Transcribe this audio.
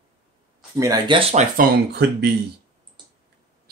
I mean, I guess my phone could be